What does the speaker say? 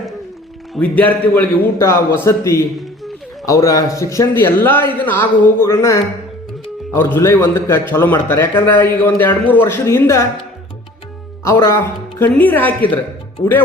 ವಿದ್ಯಾರ್ಥಿಗಳಿಗೆ ಊಟ, ವಸತಿ, ಅವರ ಶಿಕ್ಷಣದ ಎಲ್ಲ ಇದನ್ನ ಆಗು ಹೋಗುಗಳನ್ನ ಅವ್ರು ಜುಲೈ 1ಕ್ಕೆ ಚಾಲೂ ಮಾಡ್ತಾರೆ. ಯಾಕಂದ್ರೆ ಈಗ ಒಂದು 2-3 ವರ್ಷದ ಹಿಂದೆ ಅವರ ಕಣ್ಣೀರು ಹಾಕಿದ್ರು ಉಡೆ.